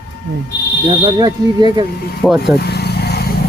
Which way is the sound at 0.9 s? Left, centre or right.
Right.